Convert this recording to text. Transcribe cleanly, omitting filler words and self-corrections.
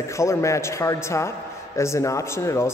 Color match hardtop as an option. It also